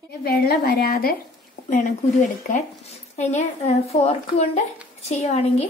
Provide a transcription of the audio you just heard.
വെള്ളം വരാതെ വേണം കുരു എടുക്കാൻ. അതിന് ഫോർക്ക് കൊണ്ട് ചെയ്യുവാണെങ്കിൽ.